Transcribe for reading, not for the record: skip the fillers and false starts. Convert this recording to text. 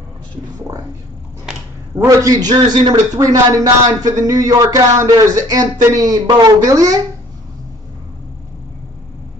Christian Dvorak. Rookie jersey number 399 for the New York Islanders, Anthony Beauvillier.